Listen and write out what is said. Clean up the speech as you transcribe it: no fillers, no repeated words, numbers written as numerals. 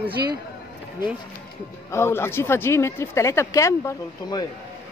ودي اهي والقطيفه دي متر في 3 بكام برضه؟ 300.